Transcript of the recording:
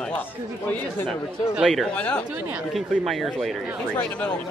Later. Do it now. You can clean my ears later, you freak.